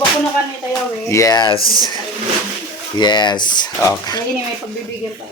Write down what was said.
Kuno kami tayo, eh. Yes. Yes. Okay. Kaya ini may pagbibigyan pa.